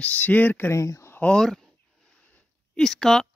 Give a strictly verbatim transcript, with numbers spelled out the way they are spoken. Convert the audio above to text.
Share करें और इसका।